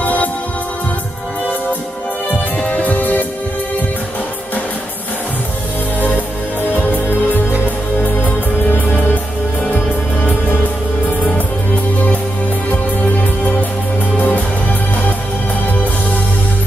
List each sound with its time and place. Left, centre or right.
0.0 s music: left
2.6 s music: left
13.4 s music: left